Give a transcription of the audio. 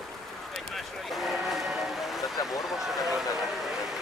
Tehát nem orvos, hanem.